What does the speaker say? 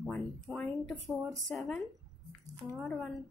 1.47 or 1.